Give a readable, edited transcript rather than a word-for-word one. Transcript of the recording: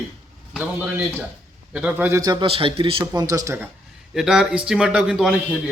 যেমন ধরেন এটার প্রাইস হচ্ছে আপনার 3750 টাকা। এটার স্টিমারটাও কিন্তু অনেক হেভি।